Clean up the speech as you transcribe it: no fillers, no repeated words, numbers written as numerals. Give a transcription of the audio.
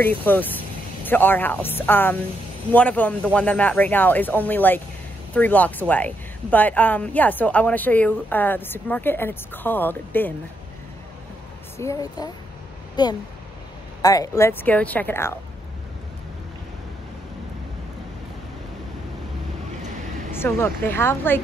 Pretty close to our house. One of them, the one that I'm at right now, is only like 3 blocks away. But yeah, so I want to show you the supermarket, and it's called BIM. See it right there? BIM. All right, let's go check it out. So look, they have like